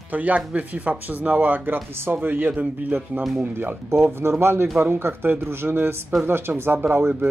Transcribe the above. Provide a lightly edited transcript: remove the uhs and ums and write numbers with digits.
To jakby FIFA przyznała gratisowy jeden bilet na mundial, bo w normalnych warunkach te drużyny z pewnością zabrałyby